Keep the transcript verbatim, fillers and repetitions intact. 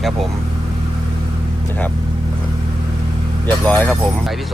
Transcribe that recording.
ครับผม นะครับ เรียบร้อยครับผมใครที่